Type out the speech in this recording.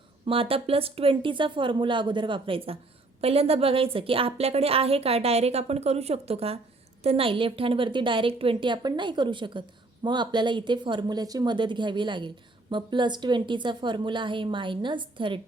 मग आता plus 20चा formula अगोदर वापरायचा. पहिल्यांदा बघायचं की आपल्याकडे आहे का, डायरेक्ट आपण करू शकतो का? तर नाही, लेफ्ट हँडवरती डायरेक्ट 20 आपण नाही करू शकत. मग आपल्याला इथे फॉर्म्युल्याची मदत घ्यावी लागेल. मग प्लस 20चा फॉर्म्युला आहे मायनस 30.